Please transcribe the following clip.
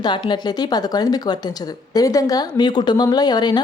దాటినట్లయితే ఈ పథకం అనేది మీకు వర్తించదు. అదేవిధంగా మీ కుటుంబంలో ఎవరైనా